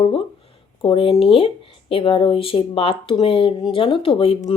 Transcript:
করে নিয়ে এবার ওই সেই বাথরুমে জানো তো ওই।